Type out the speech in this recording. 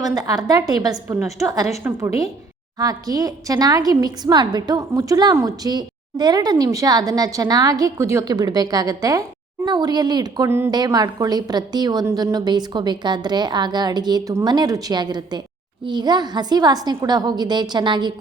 ಒಂದು ಅರ್ಧ ಟೇಬಲ್ ಸ್ಪೂನಷ್ಟು ಅರಿಶಿನ ಪುಡಿ ಹಾಕಿ ಚೆನ್ನಾಗಿ ಮಿಕ್ಸ್ ಮಾಡಿಬಿಟ್ಟು ಮುಚ್ಚಳ ಮುಚ್ಚಿ ಒಂದೆರಡು ನಿಮಿಷ ಅದನ್ನು ಚೆನ್ನಾಗಿ ಕುದಿಯೋಕ್ಕೆ ಬಿಡಬೇಕಾಗತ್ತೆ. ಸಣ್ಣ ಉರಿಯಲ್ಲಿ ಇಟ್ಕೊಂಡೇ ಮಾಡ್ಕೊಳ್ಳಿ ಪ್ರತಿಯೊಂದನ್ನು ಬೇಯಿಸ್ಕೋಬೇಕಾದ್ರೆ, ಆಗ ಅಡುಗೆ ತುಂಬಾ ರುಚಿಯಾಗಿರುತ್ತೆ. ಈಗ ಹಸಿ ವಾಸನೆ ಕೂಡ ಹೋಗಿದೆ, ಚೆನ್ನಾಗಿ.